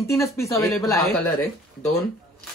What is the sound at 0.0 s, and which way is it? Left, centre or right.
Speech, centre.